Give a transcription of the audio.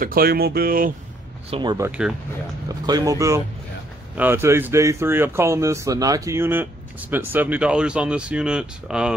The Claymobile, somewhere back here. Yeah. Got the Claymobile. Yeah. Today's day 3. I'm calling this the Nike unit. Spent $70 on this unit.